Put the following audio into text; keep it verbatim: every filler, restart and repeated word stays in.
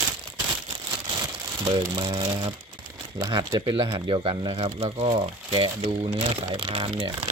เบิกมานะครับ รหัสจะเป็นรหัสเดียวกันนะครับ แล้วก็แกะดูเนื้อสายพานเนี่ย